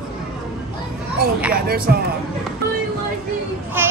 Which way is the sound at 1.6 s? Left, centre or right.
Right.